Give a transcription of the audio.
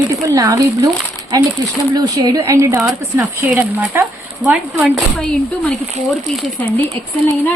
Beautiful navy blue and Krishna blue shade and dark snuff shade అనమాట. 125 into మనకి four pieces అండి. XL అయినా.